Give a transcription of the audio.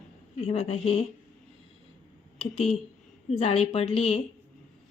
हे बघा, हे किती जाळी पडली आहे.